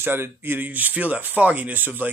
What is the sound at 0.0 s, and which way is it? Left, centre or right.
Speech, right.